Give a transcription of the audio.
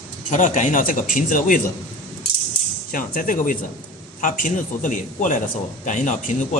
调到感应到这个瓶子的位置，像在这个位置，它瓶子从这里过来的时候，感应到瓶子过。